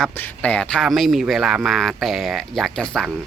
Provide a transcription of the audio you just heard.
แต่ถ้าไม่มีเวลามาแต่อยากจะสั่ง